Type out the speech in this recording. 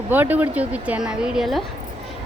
Board కూడా చూపించాను నా వీడియోలో.